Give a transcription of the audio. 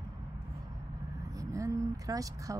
얘는 크러쉬.